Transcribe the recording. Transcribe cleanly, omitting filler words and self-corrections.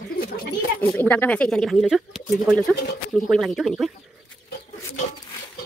এনেকৈ গোটা গোটা হৈ আছে, এতিয়া এনেকৈ ভাঙি লৈছোঁ, মিহি কৰি লৈছোঁ। মিহি কৰিব লাগে এইটো এনেকৈ।